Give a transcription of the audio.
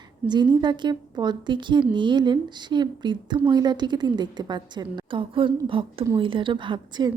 যিনি তাকে পথ দেখিয়ে নিয়ে এলেন সে বৃদ্ধ মহিলাটিকে তিনি দেখতে পাচ্ছেন না। তখন ভক্ত মহিলারা ভাবছেন।